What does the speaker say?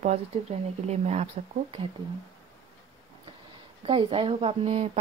Positive रहने के लिए मैं आप सबको कहती हूँ। Guys, I hope आपने।